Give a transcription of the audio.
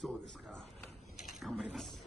そうですか。頑張ります。